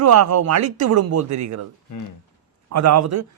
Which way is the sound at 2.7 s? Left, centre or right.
Right.